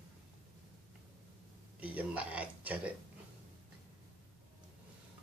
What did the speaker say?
Diem aja deh.